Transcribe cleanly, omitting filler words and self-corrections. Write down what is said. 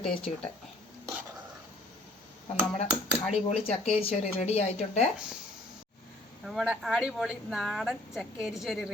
Taste കിട്ടാൻ. അപ്പം നമ്മുടെ അടിപൊളി ചക്കരിശ്ശേരി റെഡി ആയിട്ടുണ്ട്. നമ്മുടെ അടിപൊളി നാടൻ ചക്കരിശ്ശേരി.